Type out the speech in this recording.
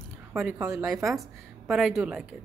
what do you call it, life as, but I do like it.